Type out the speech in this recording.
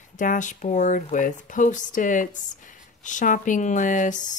Dashboard with Post-its, shopping lists.